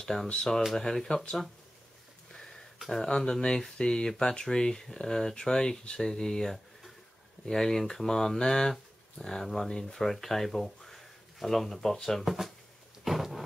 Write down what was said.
Down the side of the helicopter. Underneath the battery tray you can see the Alien Command there, and run the infrared cable along the bottom.